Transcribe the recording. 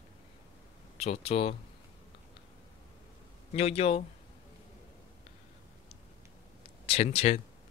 左左、悠悠、钱钱。